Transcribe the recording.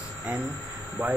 and by.